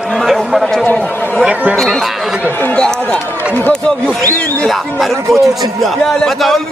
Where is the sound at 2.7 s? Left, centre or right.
Centre.